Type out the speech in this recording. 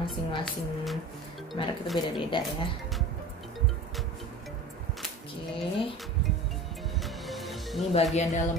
Masing-masing merek itu beda-beda ya. Oke, ini bagian dalam.